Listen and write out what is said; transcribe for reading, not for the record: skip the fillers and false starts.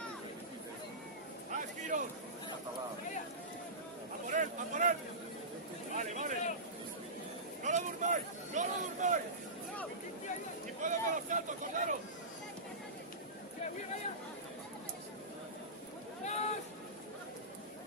¡Más giros! ¡A por él, a por él! Vale, vale. ¡No lo durmáis! ¡No lo durmáis! Si puedo con los saltos, acordaros.